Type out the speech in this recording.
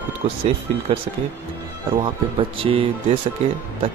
खुद को safe feel कर सके और वहाँ पे बच्चे दे सके। ताकि।